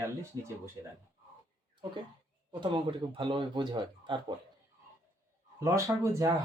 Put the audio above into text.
42 নিচে বসে রাখবো। ওকে, প্রথম অঙ্কটি খুব ভালোভাবে বোঝা হয়। তারপরে লসাগু যা।